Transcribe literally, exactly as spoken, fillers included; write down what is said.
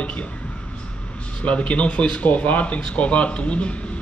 Aqui, ó. Esse lado aqui não foi escovado, tem que escovar tudo.